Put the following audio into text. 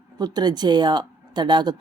പുത്രജയ തടാകത്തോട്.